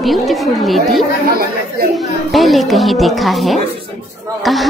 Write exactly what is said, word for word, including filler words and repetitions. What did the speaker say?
Beautiful lady, पहले कहीं देखा है? कहाँ?